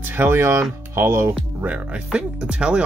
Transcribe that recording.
Inteleon Holo Rare. I think Inteleon